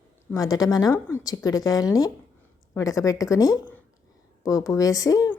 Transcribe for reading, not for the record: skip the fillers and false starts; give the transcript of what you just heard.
మొదట మనం చిక్కుడుకాయల్ని ఉడకబెట్టుకుని పోపు వేసి.